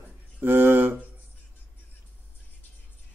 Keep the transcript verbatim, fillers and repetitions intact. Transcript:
Euh,